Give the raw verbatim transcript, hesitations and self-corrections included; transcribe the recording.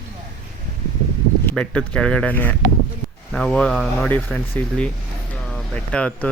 ಬೆಟ್ಟದ ಕೆಳಗಡೆನೆ ನಾವು. ನೋಡಿ ಫ್ರೆಂಡ್ಸ್, ಇಲ್ಲಿ ಬೆಟ್ಟ ಹತ್ತು.